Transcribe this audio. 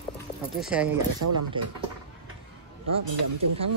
Một chiếc xe như vậy là 65 triệu. Đó, bây giờ mình Trung Thắng.